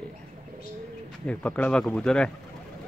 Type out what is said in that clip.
एक पकड़ा हुआ कबूतर है।